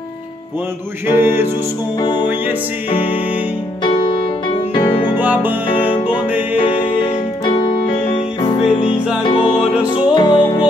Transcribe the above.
Quando Jesus conheci, o mundo abandonei e feliz agora sou.